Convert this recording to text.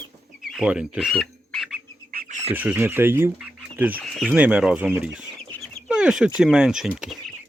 Парень, ти що? Ти щось не те їв? Ти ж з ними разом ріс. Ну і ось оці меншенькі.